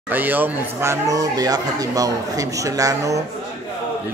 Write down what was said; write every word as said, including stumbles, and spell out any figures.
היום הוזמנו ביחד עם האורחים שלנו.